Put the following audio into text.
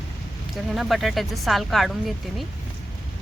तर हे ना बटाट्याचं साल काढून घेते मी.